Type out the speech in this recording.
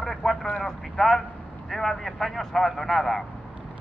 Torre 4 del hospital lleva 10 años abandonada.